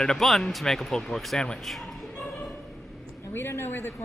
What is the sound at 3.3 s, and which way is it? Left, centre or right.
Speech, left.